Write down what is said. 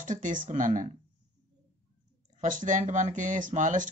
తీసుకున్నాను నేను. ఫస్ట్ ఏంటి మనకి స్మాలెస్ట్.